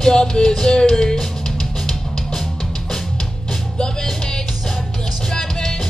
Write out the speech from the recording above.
Your misery. Love and hate, describe me.